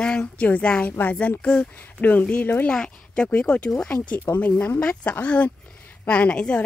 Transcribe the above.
Ngang, chiều dài và dân cư, đường đi lối lại cho quý cô chú anh chị của mình nắm bắt rõ hơn. Và nãy giờ.